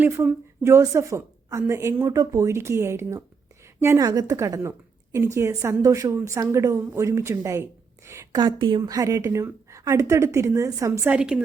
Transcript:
ക്ലിഫും ജോസഫും അന്ന് എങ്ങോട്ടോ പോയിരിക്കുകയായിരുന്നു. ഞാൻ അകത്ത് കടന്നു. എനിക്ക് സന്തോഷവും സങ്കടവും ഒരുമിച്ചുണ്ടായി. കാത്തിയും ഹരേട്ടനും അടുത്തടുത്തിരുന്ന് സംസാരിക്കുന്നത്.